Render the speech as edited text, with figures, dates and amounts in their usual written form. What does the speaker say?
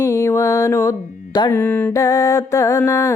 ಇವನು ದಂಡತನ.